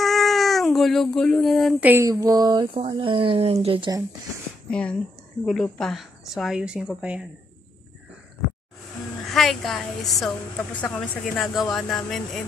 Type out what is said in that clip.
Ang gulo-gulo na ng table. Kung ano na nandiyan dyan. Ayan, gulo pa. So, ayusin ko pa yan. Hi guys! So, tapos na kami sa ginagawa namin and